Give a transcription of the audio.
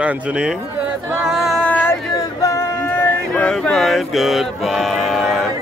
Anthony. Goodbye, goodbye, bye bye, goodbye.